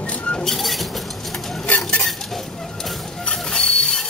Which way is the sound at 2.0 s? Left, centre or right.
Centre.